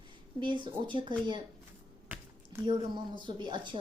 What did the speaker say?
Biz Ocak ayı yorumumuzu bir açalım.